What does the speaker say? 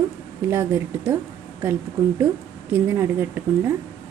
ఇలా గరిటెతో కలుపుకుంటూ కిందన అడుగట్టకుండా.